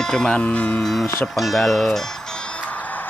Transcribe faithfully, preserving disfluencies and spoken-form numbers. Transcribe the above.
Cuman sepenggal.